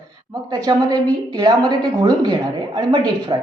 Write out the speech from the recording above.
मग त्याच्यामध्ये मी तिळामध्ये ते घोळून घेणार आहे आणि मग डीप फ्राय.